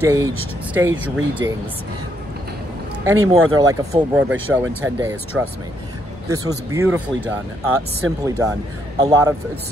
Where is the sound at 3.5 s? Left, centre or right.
Centre.